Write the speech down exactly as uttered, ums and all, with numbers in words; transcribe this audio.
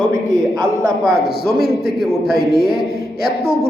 নবীকে আল্লাহ পাক জমিন থেকে উঠাই নিয়ে এতগুলো।